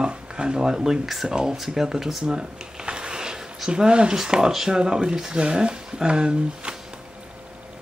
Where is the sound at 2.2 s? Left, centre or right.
Right.